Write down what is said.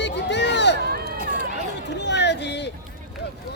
김태윤! 안으로 들어와야지.